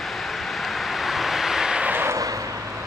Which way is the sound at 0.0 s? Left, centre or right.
Centre.